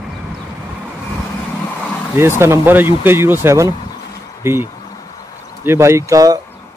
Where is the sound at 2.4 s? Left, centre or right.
Centre.